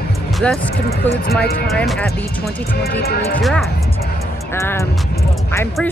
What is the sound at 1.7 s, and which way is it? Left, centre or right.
Speech, centre.